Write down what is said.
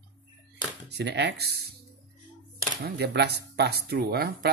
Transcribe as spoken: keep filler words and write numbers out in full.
Sini X. Ha, dia blast pass through. Ha.